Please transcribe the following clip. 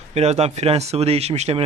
Birazdan fren sıvı değişim işlemine